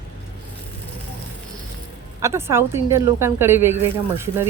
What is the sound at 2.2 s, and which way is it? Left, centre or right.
Speech, centre.